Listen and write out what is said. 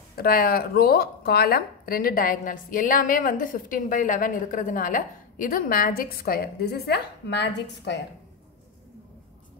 Row, காலம், ரெண்டு diagonals எல்லாமே வந்து 15 by 11 இருக்கிறதுனால இது magic square. This is a magic square.